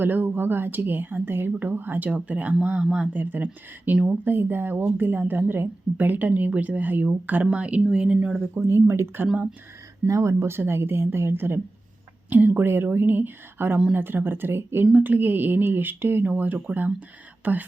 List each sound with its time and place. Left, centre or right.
0.0 s a woman's voice: right; by 3.1 s centre
3.1 s a woman's voice: right
3.9 s speech: right
4.2 s a woman's voice: right; by 8.6 s centre
8.6 s a woman's voice: right